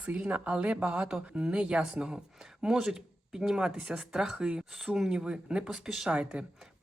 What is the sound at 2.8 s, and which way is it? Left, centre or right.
Speech, centre.